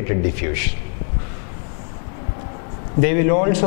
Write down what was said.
Diffusion. They will also